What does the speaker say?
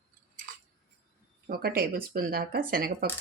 1 table spoon దాకా శనగపప్పు.